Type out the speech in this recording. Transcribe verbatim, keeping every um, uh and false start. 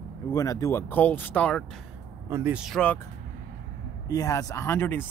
We're gonna do a cold start on this truck. It has a hundred.